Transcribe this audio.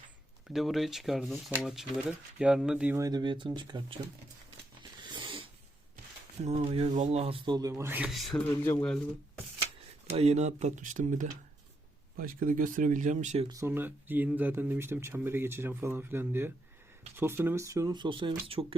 Bir de burayı çıkardım sanatçıları. Yarın da Divan Edebiyatı'nı çıkartacağım. Ay, vallahi hasta oluyorum arkadaşlar. Öleceğim galiba. Daha yeni atlatmıştım bir de. Başka da gösterebileceğim bir şey yok. Sonra yeni zaten demiştim çembere geçeceğim falan filan diye. Sosyal çözüm. Sosyal çok.